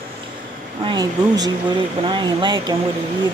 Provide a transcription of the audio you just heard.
I ain't bougie with it, but I ain't lacking with it either.